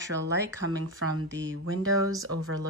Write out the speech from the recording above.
Natural light coming from the windows overlooking.